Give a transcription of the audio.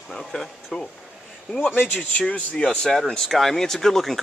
Okay, cool. What made you choose the Saturn Sky? I mean, it's a good-looking